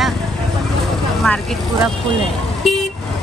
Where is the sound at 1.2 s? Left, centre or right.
Centre.